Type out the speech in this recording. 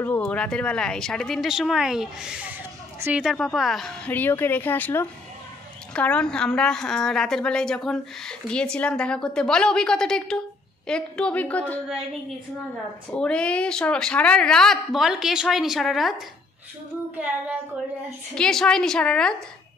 বলবো রাতের বেলায় 3:30-এর সময় সৃজিতার পাপা রিওকে রেখে আসলো, কারণ আমরা রাতের বেলায় যখন গিয়েছিলাম দেখা করতে। বলো অভিজ্ঞতাটা একটু একটু অভিজ্ঞতা। ওরে সারা রাত বল, কেস হয়নি সারা রাত? শুধু করে কেস হয়নি সারা রাত।